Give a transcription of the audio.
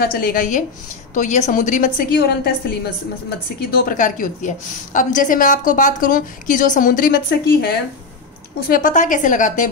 चलेगा ये। तो ये समुद्री मत्स्यिकी और अंतःस्थलीय मत्स्यिकी दो प्रकार की होती है। अब जैसे मैं आपको बात करूं कि जो समुद्री मत्स्यिकी है उसमें पता कैसे लगाते हैं।